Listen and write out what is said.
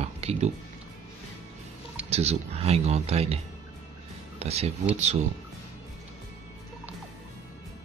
Kích đúp. Sử dụng hai ngón tay này, ta sẽ vuốt xuống.